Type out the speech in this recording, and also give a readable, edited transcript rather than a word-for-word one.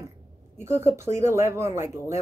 You could complete a level and like